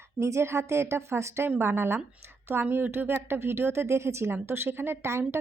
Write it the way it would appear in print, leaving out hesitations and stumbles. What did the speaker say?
নিজের হাতে এটা ফার্স্ট টাইম বানালাম। তো আমি ইউটিউবে একটা ভিডিওতে দেখেছিলাম, তো সেখানে টাইমটা।